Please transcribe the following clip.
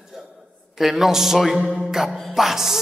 Que no soy capaz.